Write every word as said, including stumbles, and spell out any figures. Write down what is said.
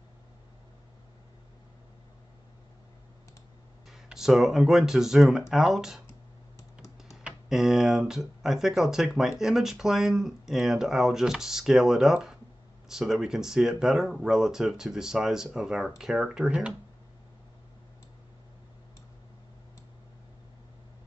So I'm going to zoom out, and I think I'll take my image plane and I'll just scale it up so that we can see it better relative to the size of our character here.